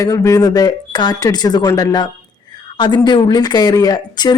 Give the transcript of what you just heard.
വീഴുന്നത് കാറ്റടിച്ചത് കൊണ്ടല്ല, അതിന്റെ ഉള്ളിൽ കയറിയ ചെറിയ.